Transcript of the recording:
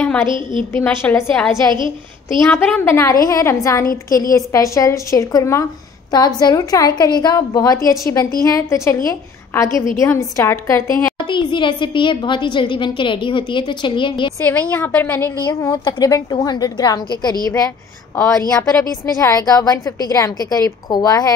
हमारी ईद भी माशाल्लाह से आ जाएगी। तो यहाँ पर हम बना रहे हैं रमज़ान ईद के लिए स्पेशल शीरखुरमा। तो आप ज़रूर ट्राई करिएगा, बहुत ही अच्छी बनती हैं। तो चलिए आगे वीडियो हम स्टार्ट करते हैं। बहुत ही इजी रेसिपी है, बहुत ही जल्दी बन के रेडी होती है। तो चलिए, सेवई यहाँ पर मैंने ली हूँ, तकरीबन 200 ग्राम के करीब है और यहाँ पर अभी इसमें जाएगा 150 ग्राम के करीब खोआ है।